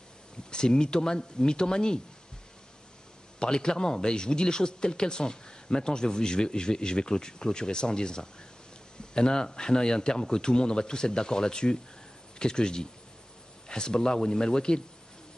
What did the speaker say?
C'est mythomanie. Parlez clairement. Ben, je vous dis les choses telles qu'elles sont. Maintenant, je vais clôturer ça en disant ça. Il y a un terme que tout le monde, on va tous être d'accord là-dessus. Qu'est-ce que je dis? حسبي الله ونعم الوكيل.